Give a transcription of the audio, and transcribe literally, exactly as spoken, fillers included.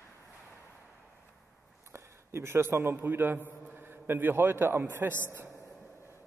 Liebe Schwestern und Brüder, wenn wir heute am Fest